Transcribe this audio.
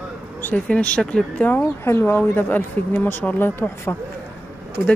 شايفين الشكل بتاعه حلو قوي، ده ب1000 جنيه ما شاء الله تحفة. وده.